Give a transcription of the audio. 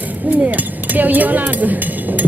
ไม่มีอ่ะ เปรี้ยวเยี่ยวราดเลย